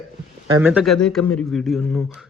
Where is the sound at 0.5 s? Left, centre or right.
Centre.